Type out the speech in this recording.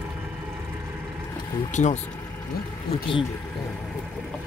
これ浮きなんですか？浮き。